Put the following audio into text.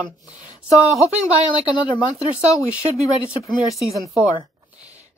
So I'm hoping by like another month or so, we should be ready to premiere season 4.